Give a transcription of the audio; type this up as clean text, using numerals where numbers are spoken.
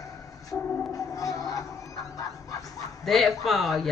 That fall,